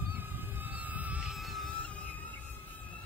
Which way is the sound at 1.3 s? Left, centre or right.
Centre.